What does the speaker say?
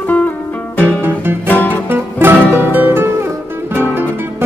(no speech)